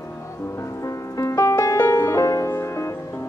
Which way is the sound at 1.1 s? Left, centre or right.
Left.